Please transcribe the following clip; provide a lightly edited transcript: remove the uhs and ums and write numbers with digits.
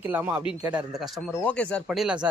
இல்லாமா அப்படின்னு கேட்டார் இந்த customer. Okay sir, பண்ணிடலாம் சார்.